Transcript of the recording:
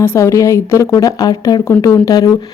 శౌర్య ఇద్దరు కూడా ఆటాడుకుంటూ ఉంటారు.